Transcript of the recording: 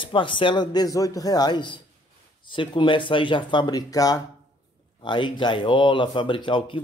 Parcelas R$ 18. Você começa aí já a fabricar aí gaiola, fabricar o que